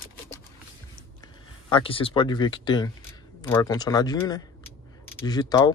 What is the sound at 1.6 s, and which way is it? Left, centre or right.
Speech, centre.